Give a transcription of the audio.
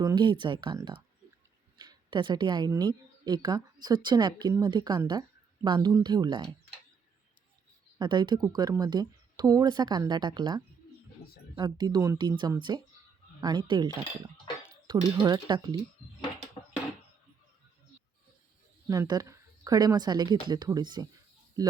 घ्यायचा आहे कांदा. त्यासाठी आईंनी एका स्वच्छ नॅपकिनमध्ये कांदा बांधून ठेवला आहे. आता इथे कुकरमध्ये थोडासा कांदा टाकला, अगदी 2-3 चमचे, आणि तेल टाकलं, थोडी हळद टाकली. नंतर खडे मसाले घेतले थोडेसे.